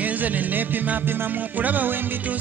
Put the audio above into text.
Nze ne neepimaapima mu kulaba we mbituusa.